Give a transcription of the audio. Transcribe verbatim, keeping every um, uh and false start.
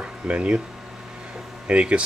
menu, and you can